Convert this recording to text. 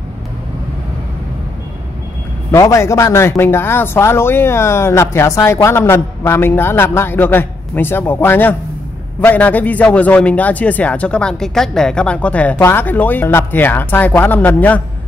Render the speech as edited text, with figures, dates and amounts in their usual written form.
Đó, vậy các bạn này, mình đã xóa lỗi nạp thẻ sai quá 5 lần và mình đã nạp lại được đây. Mình sẽ bỏ qua nhá. Vậy là cái video vừa rồi mình đã chia sẻ cho các bạn cái cách để các bạn có thể xóa cái lỗi nạp thẻ sai quá 5 lần nhá.